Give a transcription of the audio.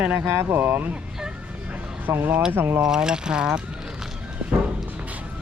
นะครับผม200 200นะครับ